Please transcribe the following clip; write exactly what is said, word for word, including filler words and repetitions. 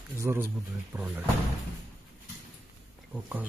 І зараз буду відправляти. Покажу.